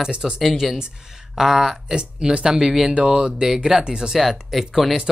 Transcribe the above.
Estos engines no están viviendo de gratis, o sea, con esto.